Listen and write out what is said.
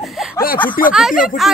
ଫୁଟିବ, ଫୁଟିବ, ଫୁଟିବ।